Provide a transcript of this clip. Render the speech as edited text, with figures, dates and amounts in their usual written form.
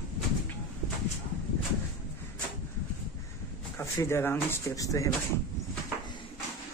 काफ़ी डरावनी स्टेप्स तो है भाई।